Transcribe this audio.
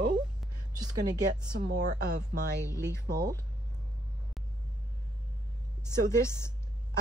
Just going to get some more of my leaf mold. So this